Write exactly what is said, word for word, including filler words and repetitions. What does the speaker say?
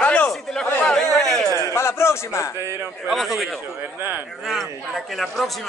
Salud. Para la próxima. Vamos, Hernán. Para que la próxima.